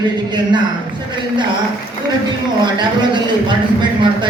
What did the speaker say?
ವೇದಿಕೆಯನ್ನ ವರ್ಷಗಳಿಂದ ಇವರ ಟೀಮು ಆ ಟ್ಯಾಬ್ಲೋದಲ್ಲಿ ಪಾರ್ಟಿಸಿಪೇಟ್ ಮಾಡ್ತಾ.